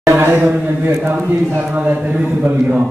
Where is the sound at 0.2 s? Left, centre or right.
Right.